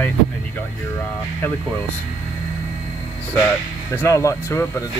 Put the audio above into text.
And you got your helicoils. So there's not a lot to it, but it